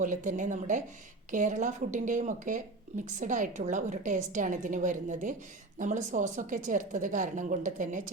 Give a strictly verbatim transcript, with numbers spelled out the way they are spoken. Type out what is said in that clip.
അതുപോലെ തന്നെ നമ്മുടെ കേരള ഫുഡിന്റെയും ഒക്കെ മിക്സഡ് ആയിട്ടുള്ള ഒരു ടേസ്റ്റാണ് ഇതിന് വരുന്നത്. നമ്മൾ സോസൊക്കെ ചേർത്തത് കാരണം കൊണ്ട് തന്നെ.